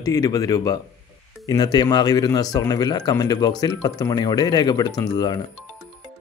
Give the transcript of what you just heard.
20 രൂപ. ഇന്നത്തെ മാറിവരുന്ന സ്വർണ്ണവില കമൻറ്റ് ബോക്സിൽ 10 മണിയോടെ രേഖപ്പെടുത്തുന്നതാണ്.